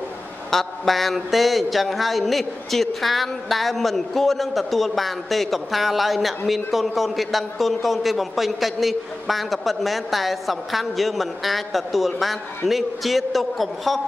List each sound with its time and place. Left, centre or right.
0.5 s speech: centre